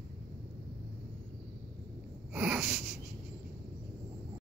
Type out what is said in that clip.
(no speech)